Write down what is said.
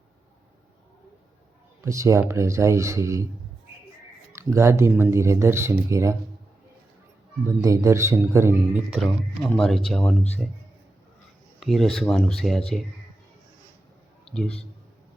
પછી આપણે જઈએ છીએ ગાદી મંદિરે દર્શન કર્યા. બધે દર્શન કરીને મિત્રો અમારે જવાનું છે, પીરસવાનું છે આજે. જ્યુસ.